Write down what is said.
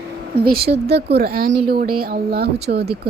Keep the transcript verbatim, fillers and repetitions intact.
വിശുദ്ധ ഖുർആനിലൂടെ അള്ളാഹു ചോദിക്കുന്നു.